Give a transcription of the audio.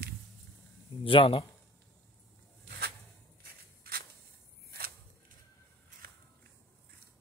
جانا.